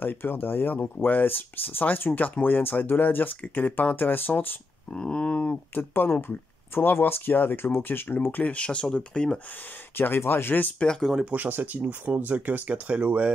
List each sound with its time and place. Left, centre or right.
0.0 s speech: left
4.9 s speech: centre
5.8 s speech: left
8.3 s speech: left
9.9 s speech: left
10.8 s speech: centre
11.2 s speech: right